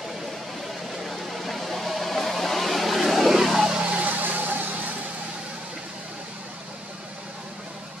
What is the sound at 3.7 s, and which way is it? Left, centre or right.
Vehicle, right.